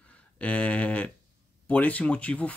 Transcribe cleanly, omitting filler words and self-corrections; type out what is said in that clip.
Por esse motivo